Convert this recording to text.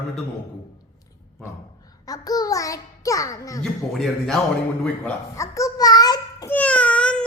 എന്നിട്ട് നോക്കൂ. ആ. ഈ പോടിയായിരുന്നു, ഞാൻ ഓണയും കൊണ്ട് പോയിക്കോളാം.